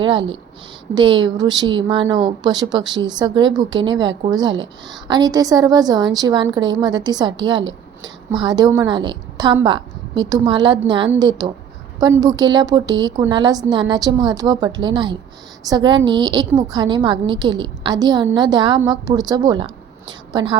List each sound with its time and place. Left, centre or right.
0.0 s a woman's voice: right